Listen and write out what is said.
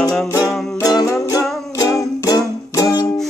La la la la la la la.